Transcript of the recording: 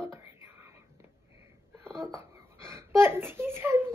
Look right now. I look horrible. But these have